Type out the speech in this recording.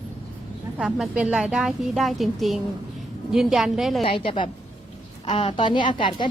นะคะมันเป็นรายได้ที่ได้จริง ๆ ยืนยันได้เลยจะแบบ ตอนนี้อากาศก็